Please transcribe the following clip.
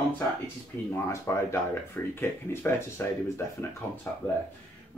Contact, it is penalised by a direct free kick, and it's fair to say there was definite contact there.